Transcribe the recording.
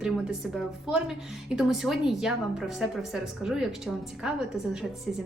Тримати себе в формі. І тому сьогодні я вам про все розкажу. Якщо вам цікаво, то залишайтеся зі